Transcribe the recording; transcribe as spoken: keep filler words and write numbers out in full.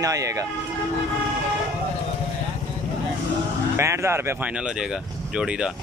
ना आएगा? पैंठ हज़ार रुपया फाइनल हो जाएगा जोड़ी का।